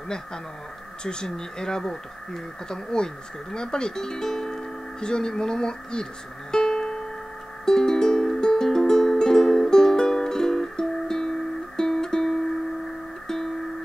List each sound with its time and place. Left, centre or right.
1.0 s speech: centre
6.5 s music: centre